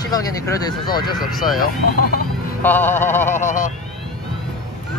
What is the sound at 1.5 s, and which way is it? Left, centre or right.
Speech, left.